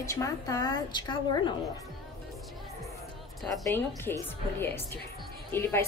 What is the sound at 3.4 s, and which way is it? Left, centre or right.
A woman's voice, centre.